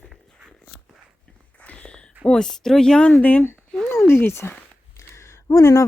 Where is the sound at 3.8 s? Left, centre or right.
Left.